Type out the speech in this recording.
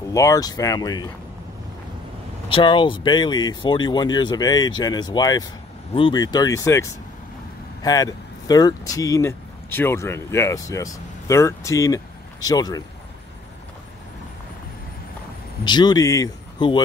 Large family. Charles Bailey, 41 years of age, and his wife, Ruby, 36, had 13 children. Yes, yes, 13 children. Judy, who